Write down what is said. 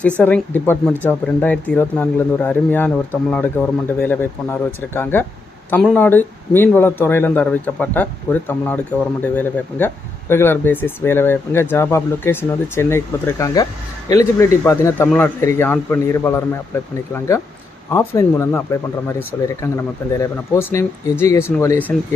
ஃபிஷரிங் department job 2024லேருந்து ஒரு அருமையான ஒரு தமிழ்நாடு கவர்மெண்ட் வேலை வாய்ப்பு ஒன்று அறிவிச்சிருக்காங்க. தமிழ்நாடு மீன்வளத்துறையிலேருந்து அறிவிக்கப்பட்ட ஒரு தமிழ்நாடு கவர்மெண்ட் வேலை வாய்ப்புங்க. ரெகுலர் பேசிஸ் வேலை வாய்ப்புங்க. Job of location வந்து சென்னை கொடுத்துருக்காங்க. எலிஜிபிலிட்டி பார்த்தீங்கன்னா தமிழ்நாட்டில் இருக்க ஆண் பெண் இருபாலருமே அப்ளை பண்ணிக்கலாங்க. ஆஃப்லைன் மூலம் தான் அப்ளை பண்ணுற மாதிரி சொல்லியிருக்காங்க. நம்ம இப்போ இந்த வேலை post name, education qualification.